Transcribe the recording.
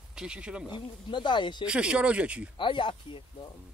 37 lat. I nadaje się. Sześcioro dzieci. A ja pierdolę.